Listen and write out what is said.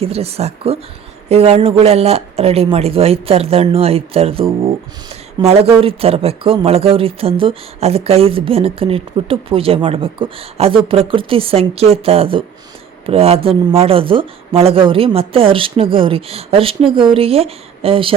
ಇದ್ರೆ ಸಾಕು. ಈಗ ಹಣ್ಣುಗಳೆಲ್ಲ ರೆಡಿ ಮಾಡಿದ್ವು. 5 ಥರದ ಹಣ್ಣು, 5 ಥರದ ಹೂವು. ಮಳಗೌರಿ ತರಬೇಕು. ಮಳಗೌರಿ ತಂದು ಅದಕ್ಕೆ 5 ಬೆನಕನ್ನ ಇಟ್ಬಿಟ್ಟು ಪೂಜೆ ಮಾಡಬೇಕು. ಅದು ಪ್ರಕೃತಿ ಸಂಕೇತ. ಅದು ಅದನ್ನು ಮಾಡೋದು ಮಳಗೌರಿ. ಮತ್ತು ಅರಿಶಿನ ಗೌರಿ. ಅರಿಶಿನ ಗೌರಿಗೆ.